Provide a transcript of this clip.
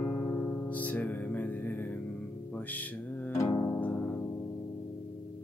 Sevemedim başından.